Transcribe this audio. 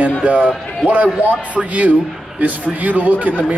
And what I want for you is for you to look in the mirror.